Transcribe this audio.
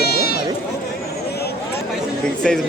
మరి big size.